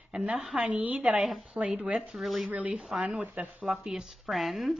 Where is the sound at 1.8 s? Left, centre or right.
Right.